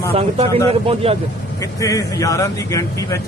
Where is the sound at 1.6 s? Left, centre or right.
Centre.